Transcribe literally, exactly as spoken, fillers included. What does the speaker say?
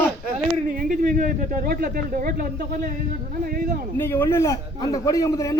தலைவர், நீங்க எங்க எங்க ரோட்ல தெரு ரோட்ல இந்த கோயில எழுதி சொன்னா நான் எழுதி ஆகணும். இன்னைக்கு ஒண்ணும் இல்ல, அந்த கொடி கம்பத்துல என்ன?